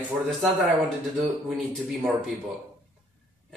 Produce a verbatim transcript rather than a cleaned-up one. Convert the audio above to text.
For the stuff that I wanted to do, we need to be more people.